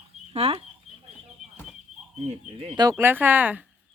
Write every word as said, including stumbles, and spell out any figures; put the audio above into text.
ฮะ งีบเลยดิ ตกแล้วค่ะ